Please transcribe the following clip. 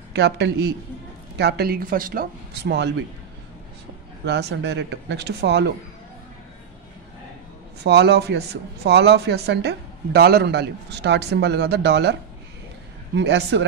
Capital ఈ, capital ఈకి ఫస్ట్లో small B. So రాసాను direct. Next follow of S. Follow of S అంటే డాలర్ ఉండాలి, స్టార్ట్ సింబల్ కదా డాలర్. ఎస్.